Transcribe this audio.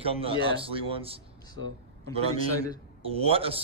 Become the obsolete ones. So I'm pretty excited. What a